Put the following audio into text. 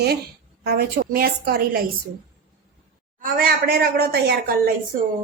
હવે મેશ કરી લઈશું. હવે આપણે રગડો તૈયાર કરી લઈશું.